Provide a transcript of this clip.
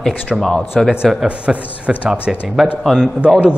extra mild. So that's a fifth type setting. But on the older